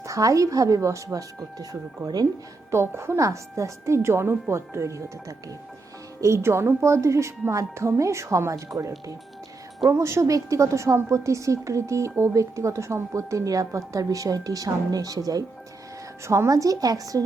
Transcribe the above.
স্থায়ীভাবে বসবাস করতে শুরু করেন, তখন আস্তে আস্তে জনপদ তৈরি হতে থাকে। এই জনপদের মাধ্যমে সমাজ গড়ে ওঠে। ক্রমশ ব্যক্তিগত সম্পত্তির স্বীকৃতি ও ব্যক্তিগত সম্পত্তির নিরাপত্তার বিষয়টি সামনে এসে যায়। সমাজে এক শ্রেণীর।